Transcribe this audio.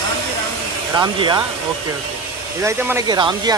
రామ్జీయా? Okay okay, ఇదైతే మనకి రామ్జీ.